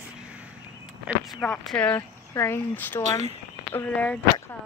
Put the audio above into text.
It's about to rain and storm over there, dark cloud.